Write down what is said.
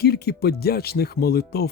Скільки подячних молитов.